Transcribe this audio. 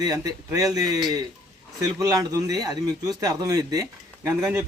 అంతే ట్రయల్ది సెల్ఫ్ లాంటిది ఉంది, అది మీకు చూస్తే అర్థమైద్ది. అందుకని చెప్పి.